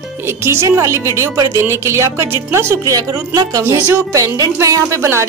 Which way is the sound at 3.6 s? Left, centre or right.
Right.